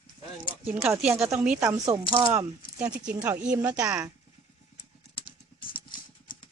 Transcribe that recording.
กินข้าวเที่ยงก็ต้องมีตำส้มพร้อมจังสิกินข้าวอิ่มเนาะจ้า